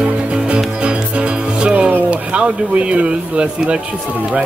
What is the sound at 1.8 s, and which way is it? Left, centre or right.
Speech, right.